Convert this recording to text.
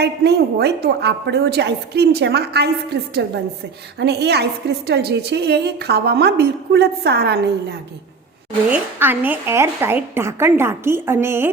Tight નહીં હોય તો આપણો જે આઈસ્ક્રીમ છે એમાં આઈસ ક્રિસ્ટલ બનશે અને એ આઈસ ક્રિસ્ટલ જે છે એ ખાવામાં બિલકુલ જ સારા નહીં લાગે. હવે આને એર ટાઈટ ઢાંકણ ઢાંકી અને